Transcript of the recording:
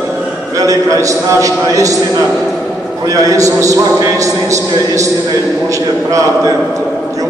Velika i strašna istina koja je izvor svake istinske istine i Božje pravde.